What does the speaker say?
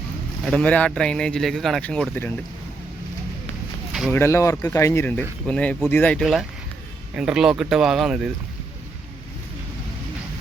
അവിടം വരെ ആ ഡ്രൈനേജിലേക്ക് കണക്ഷൻ കൊടുത്തിട്ടുണ്ട്. വീടെല്ലാം വർക്ക് കഴിഞ്ഞിട്ടുണ്ട്. പിന്നെ പുതിയതായിട്ടുള്ള ഇന്റർലോക്ക് ഇട്ട ഭാഗമാണിത്.